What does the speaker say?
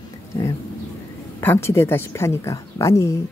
예, 방치되다시피 하니까 많이.